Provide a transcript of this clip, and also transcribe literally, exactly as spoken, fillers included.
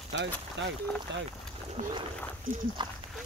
ទៅទៅទៅ។